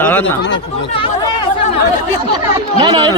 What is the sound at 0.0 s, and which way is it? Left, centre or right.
Speech, centre.